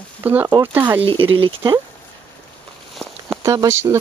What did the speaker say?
Bunlar orta halli irilikte. Hatta başında